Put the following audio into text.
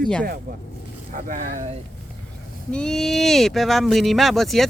อิหยัง Superbe. Ah ben, นี่แปลว่ามือนี้มาบ่เสีย